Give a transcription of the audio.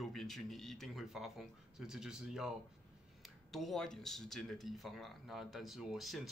右边去，你一定会发疯。所以这就是要多花一点时间的地方啦。那但是我现。